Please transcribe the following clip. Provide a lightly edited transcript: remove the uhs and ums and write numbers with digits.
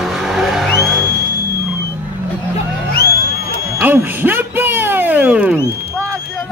Awu yebo!